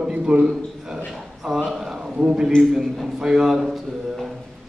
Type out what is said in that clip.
People who believe in Fayyad.